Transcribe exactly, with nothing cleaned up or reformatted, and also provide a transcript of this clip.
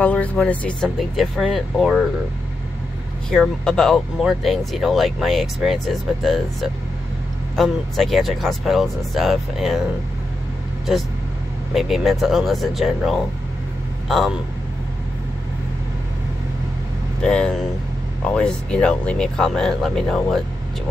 Followers want to see something different or hear about more things, you know, like my experiences with the um, psychiatric hospitals and stuff, and just maybe mental illness in general, um, then always, you know, leave me a comment, let me know what you